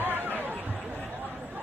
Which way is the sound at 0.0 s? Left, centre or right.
Right.